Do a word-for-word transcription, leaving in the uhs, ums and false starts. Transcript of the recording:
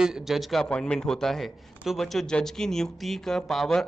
जज का अपॉइंटमेंट होता है। तो बच्चों जज की नियुक्ति का पावर।